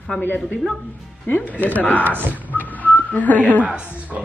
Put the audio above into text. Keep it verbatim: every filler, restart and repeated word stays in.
Familia Tutivlog, ¿eh? Ya sabéis. Más. Ahí hay más.